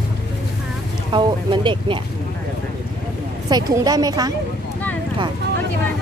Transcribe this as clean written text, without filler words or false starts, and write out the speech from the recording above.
เอาเหมือนเด็กเนี่ย ใส่ถุงได้ไหมคะ ได้ ค่ะ เอากี่ไม้